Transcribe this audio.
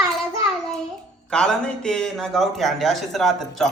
काळा झालाय. काळा नाही ते ना, गावठी अंडे असेच राहतात.